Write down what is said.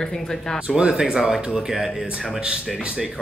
Things like that. So one of the things I like to look at is how much steady state